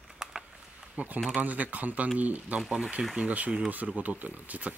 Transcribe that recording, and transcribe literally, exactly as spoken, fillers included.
まあ、こんな感じで簡単にダンパーの検品が終了することっていうのは実は。